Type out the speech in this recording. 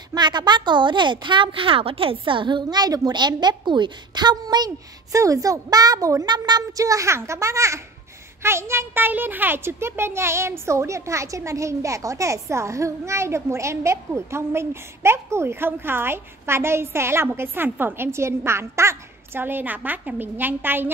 Mà các bác có thể tham khảo, có thể sở hữu ngay được một em bếp củi thông minh, sử dụng 3, 4, 5 năm chưa hỏng các bác ạ. Hãy nhanh tay liên hệ trực tiếp bên nhà em số điện thoại trên màn hình để có thể sở hữu ngay được một em bếp củi thông minh, bếp củi không khói. Và đây sẽ là một cái sản phẩm em chuyên bán tặng, cho nên là bác nhà mình nhanh tay nhé.